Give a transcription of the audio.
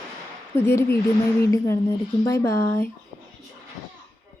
പുതിയൊരു വീഡിയോയുമായി വീണ്ടും കാണുന്നതായിരിക്കും. Bye bye.